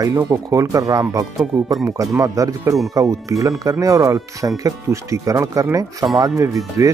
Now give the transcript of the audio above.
फाइलों को खोलकर राम भक्तों के ऊपर मुकदमा दर्ज कर उनका उत्पीड़न करने और अल्पसंख्यक तुष्टीकरण करने, समाज में विद्वेष।